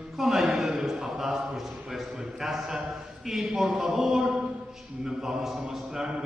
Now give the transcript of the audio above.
Con ayuda de los papás, por supuesto, en casa. Y por favor, vamos a mostrar.